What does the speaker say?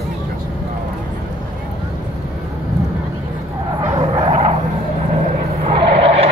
(no speech)